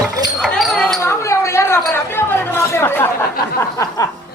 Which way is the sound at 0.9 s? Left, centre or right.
Left.